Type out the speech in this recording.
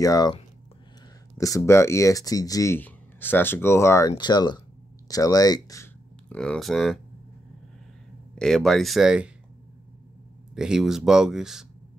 Y'all. This about ESTG, Sasha Gohard and Chella. Chella H. You know what I'm saying? Everybody say that he was bogus.